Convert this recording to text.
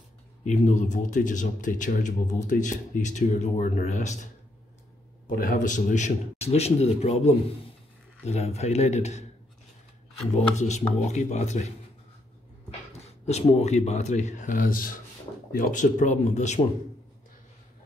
Even though the voltage is up to chargeable voltage, these two are lower than the rest. But I have a solution. The solution to the problem that I've highlighted involves this Milwaukee battery. This Milwaukee battery has the opposite problem of this one.